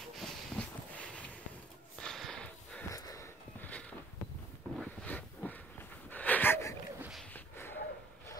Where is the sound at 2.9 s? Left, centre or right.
Left.